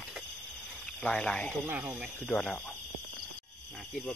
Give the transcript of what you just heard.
หลายๆ ทุ่งนาเฮาไหม สุดยอดแล้ว น่ากินบ่